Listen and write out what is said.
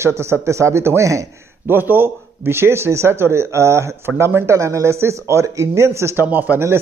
सत्य साबित हुए हैं। दोस्तों, विशेष रिसर्च और फंडामेंटल एनालिसिस और Indian system of analysis.